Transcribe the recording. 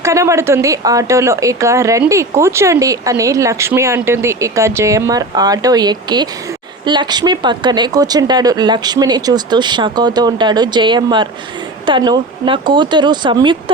కనబడుతుంది ఆటోలో. ఇక రండి కూర్చోండి అని లక్ష్మి అంటుంది. ఇక జేఎంఆర్ ఆటో ఎక్కి లక్ష్మి పక్కనే కూర్చుంటాడు. లక్ష్మిని చూస్తూ షాక్ అవుతూ ఉంటాడు జేఎంఆర్. తను నా కూతురు సంయుక్త.